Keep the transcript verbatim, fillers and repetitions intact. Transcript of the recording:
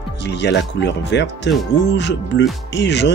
Il y a la couleur verte, rouge, bleu et jaune.